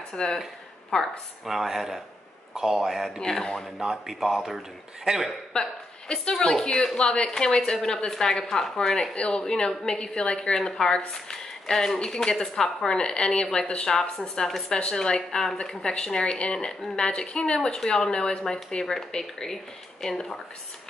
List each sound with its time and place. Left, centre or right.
0.1 s speech: centre
0.9 s speech: centre
3.2 s a woman's voice: centre
3.8 s speech: centre
5.5 s a sound: centre
6.2 s a woman's voice: centre